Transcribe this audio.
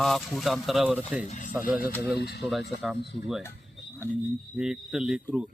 10 फूट अंतरावरती सगळ्याच्या सगळं ऊस तोडायचं काम सुरू आहे आणि हे एकटं लेकरू.